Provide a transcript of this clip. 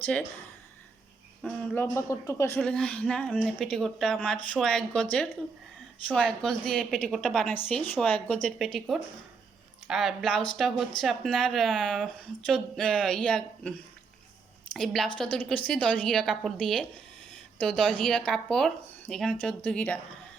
হচ্ছে লম্বা কোটটুকু আসলে জানি না, এমনি পেটিকোটটা আমার 1.25 গজের, 1.25 গজ দিয়ে পেটিকোটটা বানাইছি, 1.25 গজের পেটিকোট। আর ব্লাউজটা হচ্ছে আপনার এই ব্লাউজটা তৈরি করছি 10 গিরা কাপড় দিয়ে। তো 10 গিরা কাপড়, এখানে 14 গিরা।